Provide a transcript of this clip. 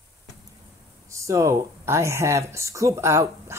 So I have scooped out